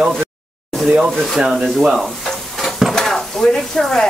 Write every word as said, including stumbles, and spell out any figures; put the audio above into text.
ultra, to the ultrasound as well. Now, with a Tourette.